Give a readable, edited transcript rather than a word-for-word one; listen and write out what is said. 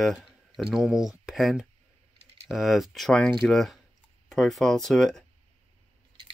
A normal pen, triangular profile to it.